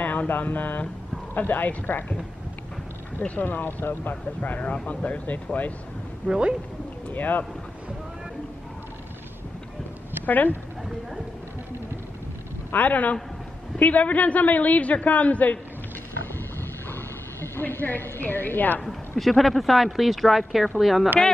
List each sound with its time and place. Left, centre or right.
0.0 s mantra: left
1.3 s a man's voice: left
3.3 s a man's voice: left
6.2 s speech: centre
7.1 s a man's voice: left
10.2 s speech: left
12.7 s a man's voice: left
16.9 s a sound: left
18.2 s a man's voice: left
18.9 s speech: centre